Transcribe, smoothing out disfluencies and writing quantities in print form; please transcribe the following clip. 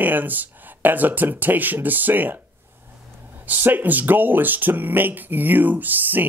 As a temptation to sin. Satan's goal is to make you sin.